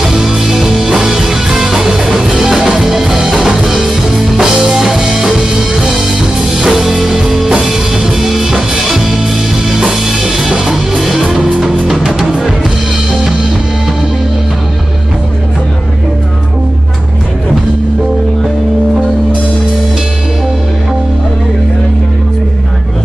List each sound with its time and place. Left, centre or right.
0.0 s music: centre
6.7 s music: centre